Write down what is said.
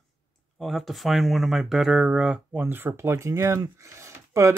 I'll have to find one of my better ones for plugging in, but